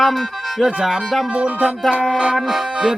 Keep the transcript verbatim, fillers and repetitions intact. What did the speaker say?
มเดือนสามทำบุญทำทานเดือน